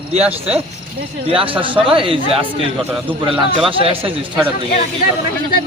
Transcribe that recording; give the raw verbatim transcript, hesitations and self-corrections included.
দিয়ে আসছে, দিয়ে আসার সময় এই যে আজকে এই ঘটনা, দুপুরে লাঞ্চে বাসায় আসছে যে ছয়টার দিকে এই ঘটনা।